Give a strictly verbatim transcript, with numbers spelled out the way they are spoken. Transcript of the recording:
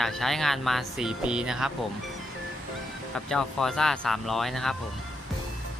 จากใช้งานมา สี่ ปีนะครับผม กับเจ้า Forza สามร้อย นะครับผม